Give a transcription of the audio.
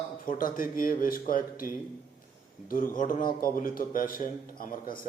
ফোটাতে গিয়ে বেশ কয়েকটি দুর্ঘটনা কবলিত পেশেন্ট আমার কাছে।